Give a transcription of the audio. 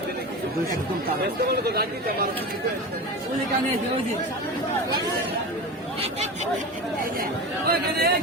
200। একদম তাজা।